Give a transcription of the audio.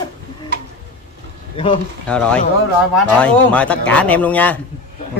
Rồi. Rồi, mời tất cả anh em luôn nha.